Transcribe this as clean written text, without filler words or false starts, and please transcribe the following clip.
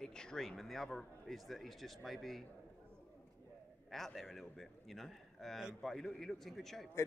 extreme, and the other is that he's just maybe out there a little bit, you know. But he looked in good shape.